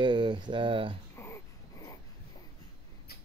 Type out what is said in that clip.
Sa.